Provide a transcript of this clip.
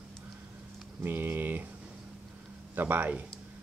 มี ตะไบ